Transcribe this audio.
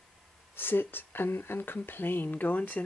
Sit and complain, go into